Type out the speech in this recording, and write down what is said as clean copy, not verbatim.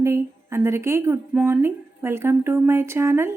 అండి అందరికీ good morning. Welcome to my channel.